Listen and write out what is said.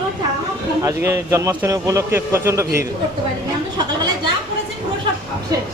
আজকে জন্মাষ্টমী উপলক্ষে প্রচণ্ড ভিড়। করতে পারিনি আমরা, সকালবেলায় যা করেছি পুরো সব শেষ।